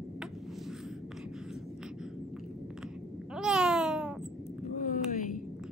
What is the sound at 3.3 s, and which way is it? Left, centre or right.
Babbling, centre.